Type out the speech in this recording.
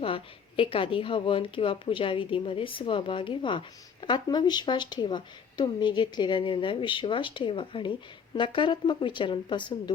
एखादी हवन किंवा पूजाविधीमध्ये सहभागी व्हा. आत्मविश्वास ठेवा. तुम्ही घेतलेल्या निर्णयावर विश्वास ठेवा आणि नकारात्मक विचारांपासून दूर.